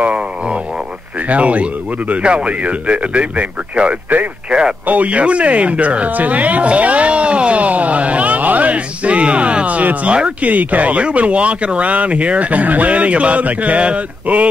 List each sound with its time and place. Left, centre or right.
0.0 s a sound: right
1.2 s speech: right
4.8 s speech: right